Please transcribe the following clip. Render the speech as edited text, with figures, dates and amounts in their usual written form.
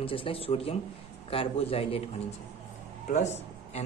यसलाई? सोडियम कार्बोजाइलेट भनिन्छ, प्लस।